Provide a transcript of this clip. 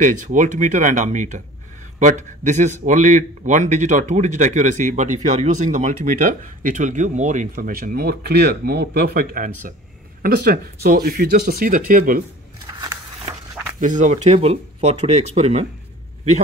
Voltmeter and ammeter. But this is only one digit or two digit accuracy. But if you are using the multimeter, it will give more information, more clear, more perfect answer. Understand? So if you just see the table, this is our table for today's experiment. We have